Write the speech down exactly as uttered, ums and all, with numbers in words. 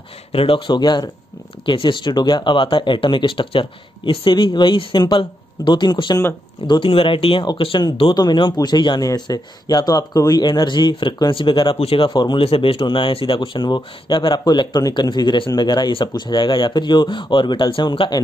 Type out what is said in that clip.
Redox हो गया, gaseous state हो गया। अब आता है एटॉमिक स्ट्रक्चर। इससे भी वही सिंपल दो तीन क्वेश्चन में दो तीन वैरायटी है और क्वेश्चन दो तो मिनिमम पूछे ही जाने हैं इससे। या तो आपको वही एनर्जी फ्रिक्वेंसी वगैरह पूछेगा, फॉर्मूले से बेस्ड होना है सीधा क्वेश्चन वो, या फिर आपको इलेक्ट्रॉनिक कॉन्फ़िगरेशन वगैरह ये सब पूछा जाएगा, या फिर जो ऑर्बिटल्स हैं उनका।